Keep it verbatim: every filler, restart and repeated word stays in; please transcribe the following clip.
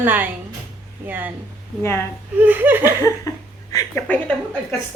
Nanay. Yan. Yan. Kaya pa kita mo tagkas.